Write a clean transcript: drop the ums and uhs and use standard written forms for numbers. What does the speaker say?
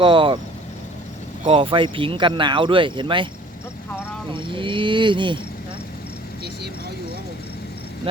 ก็ก่อไฟผิงกันหนาวด้วยเห็นไหม รถเขาเรา นี่ JCM เอาอยู่ครับผม